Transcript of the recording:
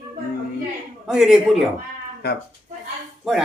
อืม เฮาเฮ็ดได้ผู้เดียว ครับ